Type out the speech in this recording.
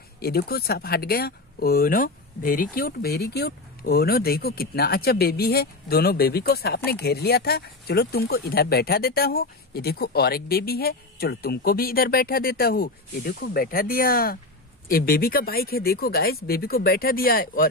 ये देखो सांप हट गया। Oh no, very cute very cute. Oh no, देखो कितना अच्छा बेबी है। दोनों बेबी को सांप ने घेर लिया था। चलो तुमको इधर बैठा देता हूँ। ये देखो और एक बेबी है, चलो तुमको भी इधर बैठा देता हूँ। ये देखो बैठा दिया। ये बेबी का बाइक है, देखो गाइस बेबी को बैठा दिया है। और।